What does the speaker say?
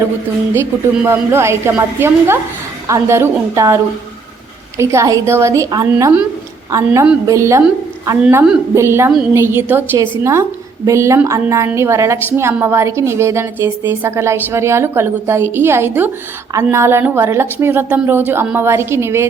జరుగుతుంది. కుటుంబంలో ఐకమత్యంగా అందరూ ఉంటారు. ఇక ఐదవది అన్నం బెల్లం నెయ్యితో చేసిన బెల్లం అన్నాన్ని వరలక్ష్మి అమ్మవారికి నివేదన చేస్తే సకల ఐశ్వర్యాలు కలుగుతాయి. ఈ 5 అన్నాలను వరలక్ష్మి వ్రతం రోజు అమ్మవారికి.